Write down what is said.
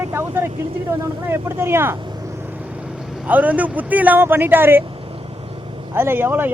டவுசரை கிழிச்சிக்கிட்டு வந்தவனுக்குலாம் எப்படி தெரியும்? அவர் வந்து புத்தி இல்லாமல் பண்ணிட்டாரு. அதில் எவ்வளோ.